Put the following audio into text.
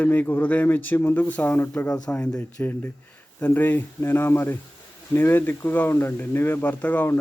మీకు హృదయం ఇచ్చి ముందుకు సాగినట్లుగా సాయం తెచ్చేయండి తండ్రి. నేనా మరి నీవే దిక్కుగా ఉండండి, నీవే భర్తగా ఉండండి.